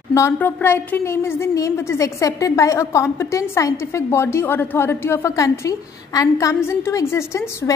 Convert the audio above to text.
Non-proprietary name is the name which is accepted by a competent scientific body or authority of a country and comes into existence.